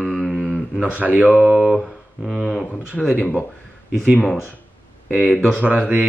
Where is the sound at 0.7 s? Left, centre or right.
Right.